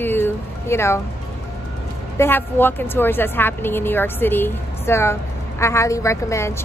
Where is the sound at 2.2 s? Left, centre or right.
Centre.